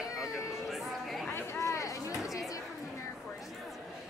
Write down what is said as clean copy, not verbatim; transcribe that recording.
I knew Letizia from the Mirror Course.